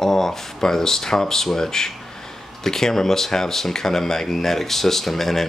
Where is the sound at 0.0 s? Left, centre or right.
Centre.